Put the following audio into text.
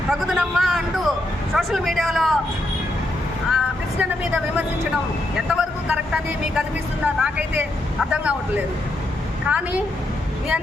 తగుదునమ్మా అంటూ సోషల్ మీడియాలో కృష్ణన్న మీద విమర్శించడం ఎంతవరకు కరెక్ట్ అని మీకు అనిపిస్తుందా? నాకైతే అర్థం కావట్లేదు. కానీ మీ